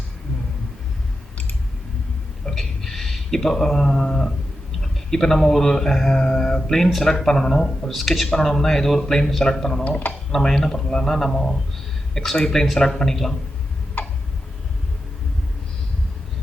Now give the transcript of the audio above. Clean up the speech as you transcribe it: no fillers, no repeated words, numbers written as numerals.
Okay, இப்போ நம்ம ஒரு பிளேன் செலக்ட் பண்ணணும், ஒரு ஸ்கெட்ச் பண்ணணும்னா ஏதோ ஒரு பிளேன் செலக்ட் பண்ணணும். நம்ம என்ன பண்ணலாம்னா நம்ம XY plane select பண்ணிக்கலாம்.